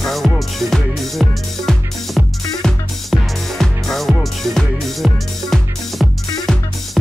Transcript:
I want you, baby. I want you, baby.